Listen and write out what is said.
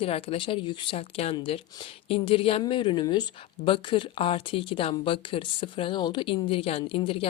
Arkadaşlar? Yükseltgendir. İndirgenme ürünümüz bakır artı 2'den bakır 0'a ne oldu? İndirgen. İndirgen.